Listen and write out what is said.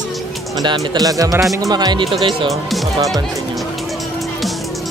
Madami talaga. Maraming kumakain dito guys, oh. Mapapansin nyo.